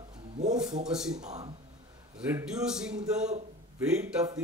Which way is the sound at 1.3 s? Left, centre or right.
Right.